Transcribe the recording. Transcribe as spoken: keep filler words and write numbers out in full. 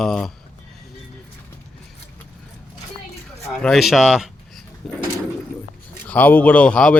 ಪ್ರಾಯಶಃ ಹಾವುಗಳು ಹಾವು.